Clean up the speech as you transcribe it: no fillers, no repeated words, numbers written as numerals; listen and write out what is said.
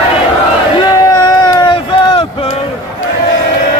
Liverpool!